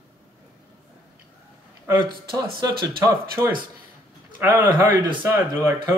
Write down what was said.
It's such a tough choice. I don't know how you decide. They're like